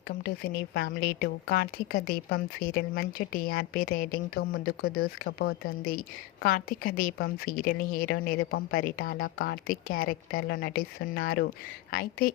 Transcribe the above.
Welcome to cine family 2. Karthika Deepam serial మంచి TRP రేటింగ్తో ముందుకు దూసుకుపోతుంది. కార్తీక దీపం సీరియల్ హీరో నిరుపం పరిటాల కార్తీక్ క్యారెక్టర్లో నటిస్తున్నారు. అయితే.